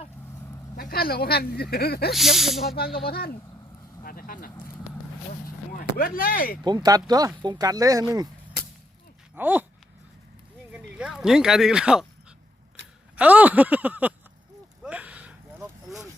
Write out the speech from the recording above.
นักขั้นเหรอว่ากันเสียงขึ้นหอดฟังกับท่าน อาจจะขั้นน่ะ เบิดเลย ผมตัดตัวผมกัดเลยหนึ่งเอา ยิงกันอีกแล้ว ยิงกันอีกแล้ว เอา เดี๋ยวลบลง